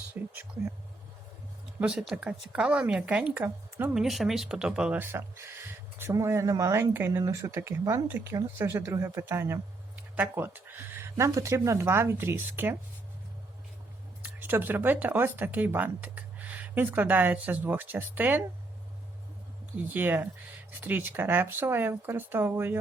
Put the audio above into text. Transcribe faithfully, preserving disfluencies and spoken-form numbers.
Косичкою. Досить така цікава, м'якенька. Ну, мені самій сподобалося. Чому я не маленька і не ношу таких бантиків, ну це вже друге питання. Так от, нам потрібно два відрізки, щоб зробити ось такий бантик. Він складається з двох частин. Є стрічка репсова, я використовую.